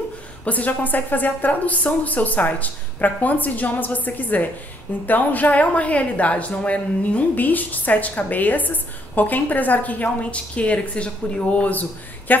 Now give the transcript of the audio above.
Você já consegue fazer a tradução do seu site para quantos idiomas você quiser. Então já é uma realidade, não é nenhum bicho de sete cabeças. Qualquer empresário que realmente queira, que seja curioso, quer